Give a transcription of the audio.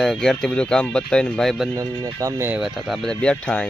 ઘેરથી બધું કામ બતાવીને ભાઈ બંને કામે આવ્યા હતા, તો આ બધા બેઠા.